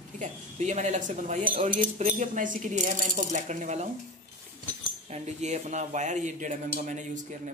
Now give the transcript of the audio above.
ठीक है। तो ये मैंने अलग से बनवाई है और ये स्प्रे भी अपना इसी के लिए है, मैं इनको ब्लैक करने वाला हूँ। एंड ये अपना वायर, ये 1.5 mm का मैंने यूज़ करने।